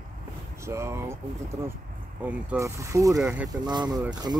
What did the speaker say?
Zo, om te vervoeren heb je namelijk genoeg.